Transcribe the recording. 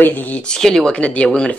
Ideg yettkel i wakken ad d-yawi.